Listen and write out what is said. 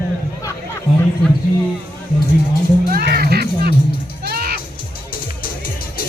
आणि पुढची त्यांची मांडणी बांधणी चालू होईल.